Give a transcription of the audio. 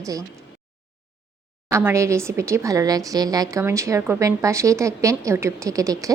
আমার এই রেসিপিটি ভালো লাগলে like, comment, share করবেন, পাশেই থাকবেন। ইউটিউব থেকে দেখলে।